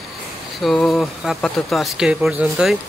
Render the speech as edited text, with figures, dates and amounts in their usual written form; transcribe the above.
So আপাতত আজকে এই পর্যন্তই।